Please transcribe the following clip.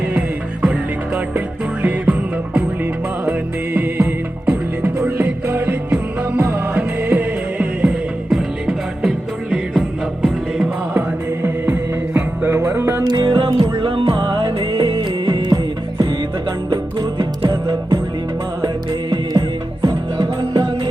പള്ളിക്കാട്ടിൽ തുള്ളിടുന്ന പുള്ളിമാനേ. തുള്ളി തുള്ളി കളിക്കുന്ന മാനേ, പള്ളിക്കാട്ടിൽ തുള്ളിടുന്ന പുള്ളിമാനേ. സപ്തവർണ്ണ നിറമുള്ള മാനേ, സീത കണ്ടു കൊതിച്ചത പുള്ളിമാനേ. സപ്തവർണ്ണ.